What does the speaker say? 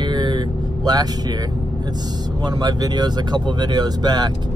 Here last year. It's one of my videos, a couple videos back.